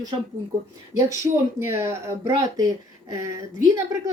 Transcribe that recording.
Шампуньку. Якщо брати дві, наприклад,